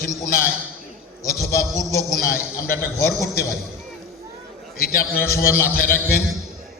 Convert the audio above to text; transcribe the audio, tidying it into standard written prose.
কোনায় অথবা পূর্ব কোনায় আমরা একটা ঘর করতে পারি। এটা আপনারা সবাই মাথায় রাখবেন।